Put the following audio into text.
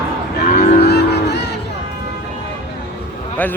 ভাই।